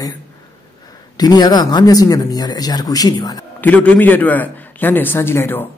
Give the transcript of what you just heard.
ဒီနေရာကငါးမျက်စိနဲ့မမြင်ရတဲ့အရာတခုရှိနေပါလား။ဒီလိုတွေးမိတဲ့အတွက်လက်နဲ့စမ်းကြည့်လိုက်တော့။